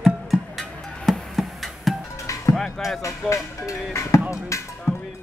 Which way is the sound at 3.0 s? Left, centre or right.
Left.